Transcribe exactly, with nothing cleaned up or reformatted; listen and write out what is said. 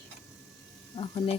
এখন।